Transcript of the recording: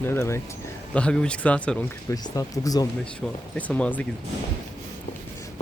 Ne demek? Daha 1,5 saat var, 10.45, saat 9.15 şu an. Neyse, mağaza gidelim.